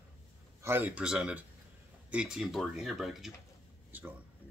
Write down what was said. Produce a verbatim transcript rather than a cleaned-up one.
Highly presented eighteen bore. Here, Brad, could you? He's gone.